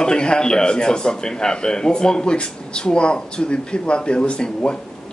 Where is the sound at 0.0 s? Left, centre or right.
Centre.